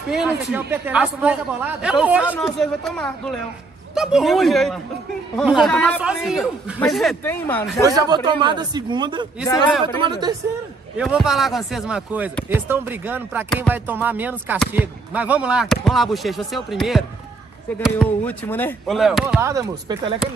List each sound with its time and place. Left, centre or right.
0.1 s speech: centre
7.8 s a man's voice: centre
11.0 s speech: centre
19.4 s a man's voice: centre